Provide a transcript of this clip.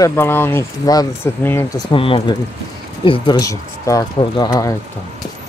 Trebalo onih 20 minuta smo mogli izdržati, tako da eto.